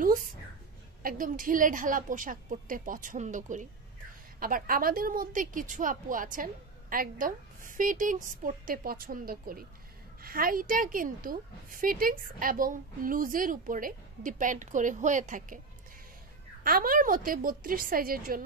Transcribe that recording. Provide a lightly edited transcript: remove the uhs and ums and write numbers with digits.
Loose একদম ঢিলে ঢালা পোশাক পরতে পছন্দ করি। আবার আমাদের মধ্যে কিছু আপু আছেন একদম ফিটিংস পরতে পছন্দ করি। হাইটা কিন্তু ফিটিংস এবং লুজের উপরে ডিপেন্ড করে হয়ে থাকে। আমার মতে 32 সাইজের জন্য।